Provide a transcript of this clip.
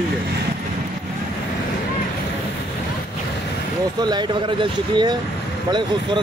दोस्तों लाइट वगैरह जल चुकी है, बड़े खूबसूरत।